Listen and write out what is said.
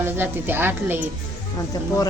जाते ते 8ला येत. आणि त्या पोर.